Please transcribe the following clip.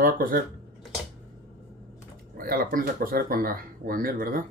Va a cocer. Ya la pones a cocer con la aguamiel, ¿verdad?